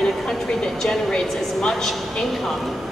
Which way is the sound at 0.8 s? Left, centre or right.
Centre.